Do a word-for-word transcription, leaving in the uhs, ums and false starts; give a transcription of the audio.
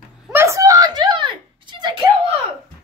Miss Laundry! She's a killer!